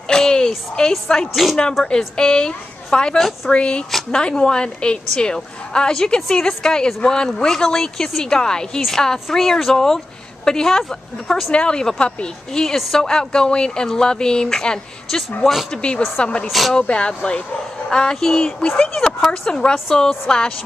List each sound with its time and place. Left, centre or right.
0.1 s a sound: centre
0.7 s a woman's voice: centre
1.3 s speech: centre
1.9 s a woman's voice: centre
11.5 s a woman's voice: centre
16.4 s speech: centre
16.8 s a woman's voice: left